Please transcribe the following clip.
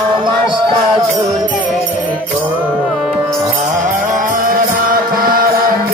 मस्त झुलेको।